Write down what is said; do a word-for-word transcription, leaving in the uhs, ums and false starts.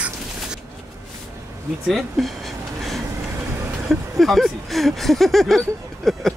ميتين وخمسين. Good.